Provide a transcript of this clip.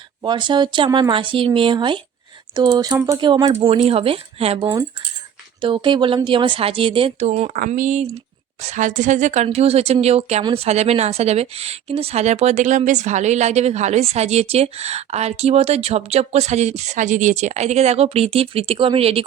বর্ষা হচ্ছে আমার মাসির মেয়ে হয়, তো সম্পর্কে ও আমার বোনই হবে, হ্যাঁ বোন। তো ওকেই বললাম তুই আমাকে সাজিয়ে দে। তো আমি সাজতে সাজতে কনফিউজ হচ্ছিলাম যে ও কেমন সাজাবে না সাজাবে, কিন্তু সাজার পর দেখলাম বেশ ভালোই লাগছে, বেশ ভালোই সাজিয়েছে। আর কী বলতো, ঝপঝপ করে সাজিয়ে সাজিয়ে দিয়েছে। আর এদিকে দেখো প্রীতিকেও আমি রেডি।